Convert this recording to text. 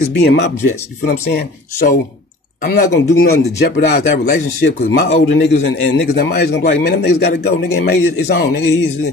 Be in my jets. You feel what I'm saying? So I'm not gonna do nothing to jeopardize that relationship because my older niggas and niggas that my age gonna be like, man, them niggas gotta go. Nigga ain't made his own. Nigga, he's